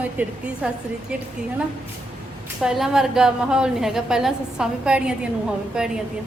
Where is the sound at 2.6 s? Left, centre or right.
Centre.